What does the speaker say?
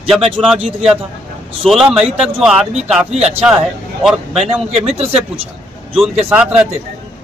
जब मैं चुनाव जीत गया था। 16 मई तक जो आदमी काफी अच्छा है, और मैंने उनके मित्र से पूछा जो उनके साथ रहते थे,